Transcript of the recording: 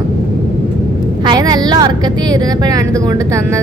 ഹയ നല്ല ഉറക്കത്തിൽ ഇരുന്നപ്പോഴാണ് ഇത് കൊണ്ട് തന്നത്.